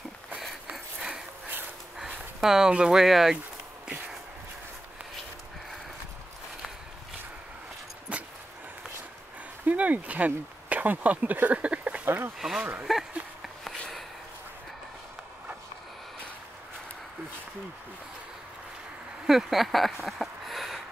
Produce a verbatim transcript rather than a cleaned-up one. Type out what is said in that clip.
Oh, the way I... You know you can come under. I know, I'm alright. It's seafood.